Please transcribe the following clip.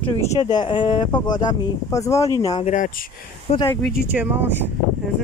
Oczywiście pogoda mi pozwoli nagrać. Tutaj jak widzicie, mąż.